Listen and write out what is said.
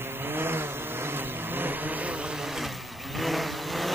(no speech)